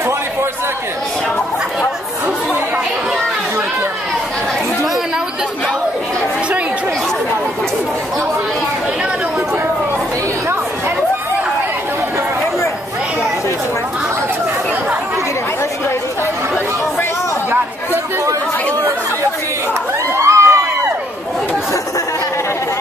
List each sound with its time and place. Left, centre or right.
20.2 s crowd: right